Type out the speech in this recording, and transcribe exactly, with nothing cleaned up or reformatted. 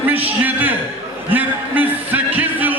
Yetmiş yedi, yetmiş sekiz yıl.